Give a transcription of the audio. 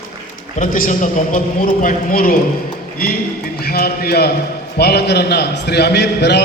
ಪ್ರತಿಶತ 93.3. ಈ ವಿದ್ಯಾರ್ಥಿಯ ಪಾಲಕರನ್ನ ಶ್ರೀ ಅಮಿತ್ ಬೆರಾ.